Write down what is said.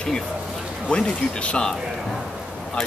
When did you decide I